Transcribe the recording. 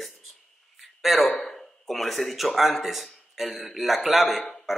Pero, como les he dicho antes, la clave para